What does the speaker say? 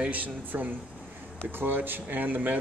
From the clutch and the metal.